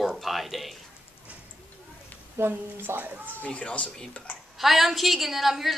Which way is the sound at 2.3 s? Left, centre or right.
Right.